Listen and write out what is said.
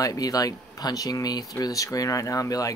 Might be like punching me through the screen right now and be like,